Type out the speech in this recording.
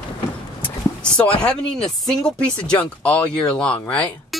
So I haven't eaten a single piece of junk all year long, right?